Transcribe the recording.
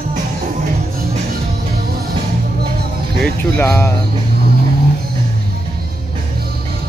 Qué chulada.